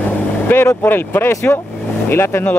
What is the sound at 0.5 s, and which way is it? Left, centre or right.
Speech, left.